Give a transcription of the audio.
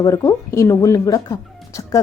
వరకు ఈ నువ్వుల్ని కూడా చక్కగా.